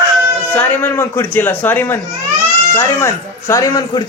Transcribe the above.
Sorry म्हण मग खुर्चीला, sorry म्हण, सॉरी म्हण, सॉरी म्हण खुर्ची.